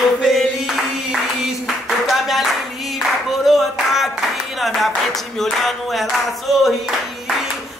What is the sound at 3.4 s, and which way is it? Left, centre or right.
Clapping, centre.